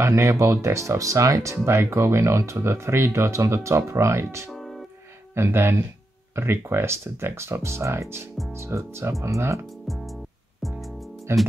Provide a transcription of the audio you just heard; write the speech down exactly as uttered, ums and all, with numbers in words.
Enable desktop site by going onto the three dots on the top right and then request desktop site. So tap on that. And